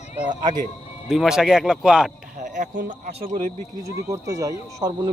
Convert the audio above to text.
আগে। 2 মাস আগে 1,08,000। হ্যাঁ, এখন আশা করি বিক্রি যদি করতে যাই সর্বনিম্ন।